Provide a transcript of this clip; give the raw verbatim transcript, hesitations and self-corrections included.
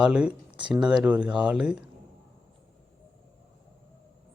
Hall, சின்னதாக ஒரு hall.